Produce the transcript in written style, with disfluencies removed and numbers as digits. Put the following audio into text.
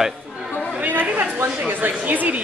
I mean, I think that's one thing is like easy to